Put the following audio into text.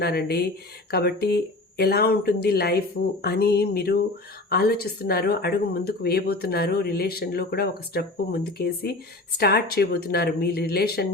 కాబట్టి ఎలా ఉంటుంది లైఫ్ అని మీరు ఆలోచిస్తున్నారు. అడుగు ముందుకు వేయబోతున్నారు. రిలేషన్లో కూడా ఒక స్టెప్ ముందుకేసి స్టార్ట్ చేయబోతున్నారు. మీ రిలేషన్.